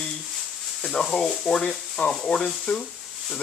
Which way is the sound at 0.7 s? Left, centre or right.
Centre.